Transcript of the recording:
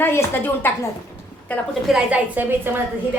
यशला देऊन टाकणार. त्याला कुठे फिरायला जायचं बियचं म्हणत ही.